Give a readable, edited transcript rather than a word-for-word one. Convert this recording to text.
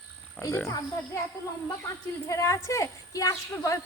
এই যে চারধার দিয়ে এত লম্বা পাঁচিল ঘেরা আছে, কি আসবে?